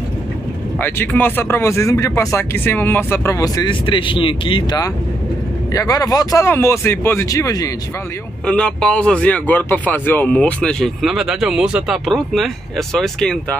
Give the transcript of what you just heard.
Aí tinha que mostrar pra vocês, não podia passar aqui sem mostrar pra vocês esse trechinho aqui, tá? E agora volta só no almoço aí, positiva, gente. Valeu. Vamos dar uma pausazinha agora pra fazer o almoço, né, gente? Na verdade o almoço já tá pronto, né? É só esquentar.